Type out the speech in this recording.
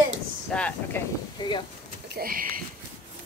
That, okay, here you go. Okay.